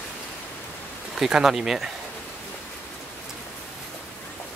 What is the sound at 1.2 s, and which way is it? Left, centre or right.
Speech, centre.